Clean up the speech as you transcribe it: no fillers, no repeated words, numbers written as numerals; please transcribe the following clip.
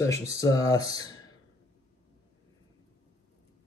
Special sauce.